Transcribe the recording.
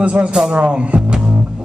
This one's called Wrong.